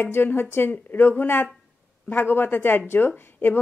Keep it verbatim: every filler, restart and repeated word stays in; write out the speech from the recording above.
একজন হচ্ছেন রঘুনাথ ভাগবতাচার্য এবং।